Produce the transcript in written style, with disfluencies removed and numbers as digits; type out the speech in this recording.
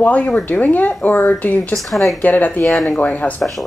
While you were doing it, or do you just kind of get it at the end and going, how special